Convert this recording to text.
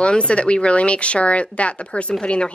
So that we really make sure that the person putting their